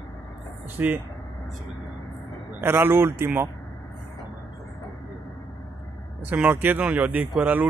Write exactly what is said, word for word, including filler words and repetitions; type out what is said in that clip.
Sì. Era l'ultimo. Se me lo chiedono glielo dico, era l'ultimo.